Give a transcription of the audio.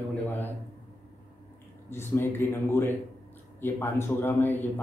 होने वाला है, जिसमें ग्रीन अंगूर है, ये 500 ग्राम है, ये।